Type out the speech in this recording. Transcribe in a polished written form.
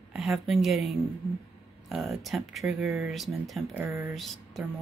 I have been getting temp triggers, mintemp errors, thermal